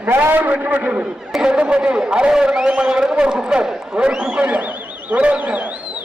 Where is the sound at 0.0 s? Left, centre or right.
Right.